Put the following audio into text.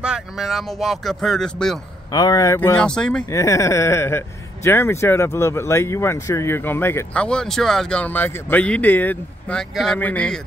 Back in a minute, I'm gonna walk up here to this building. All right. Can y'all see me? Yeah. Jeremy showed up a little bit late. You weren't sure you were gonna make it. I wasn't sure I was gonna make it, but you did. Thank God we did.